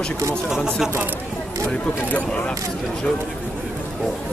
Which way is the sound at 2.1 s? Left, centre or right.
Left.